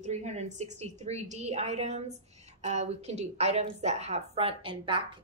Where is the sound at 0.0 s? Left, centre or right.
Right.